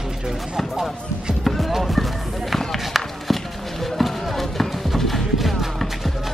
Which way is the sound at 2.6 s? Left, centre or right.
Centre.